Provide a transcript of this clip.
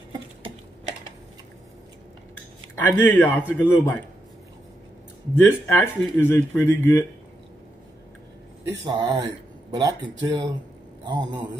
I did, y'all. I took a little bite. This actually is a pretty good. It's all right, but I can tell. I don't know.